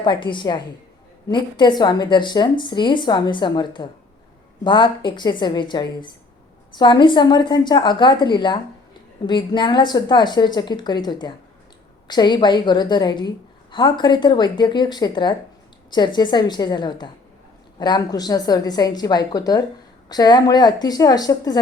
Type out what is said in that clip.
पाठीशी आहे. नित्य स्वामी दर्शन. श्री स्वामी समर्थ. भाग 144. स्वामी समर्थांच्या अगाध लीला विज्ञानाला सुद्धा आश्चर्यचकित करीत होत्या. क्षयीबाई गरोदर राहिली हा खरे तर वैद्यकीय क्षेत्रात चर्चेचा विषय झाला होता. रामकृष्ण सरदेसाईंची बायको तर क्षयामुळे अतिशय अशक्त झाली.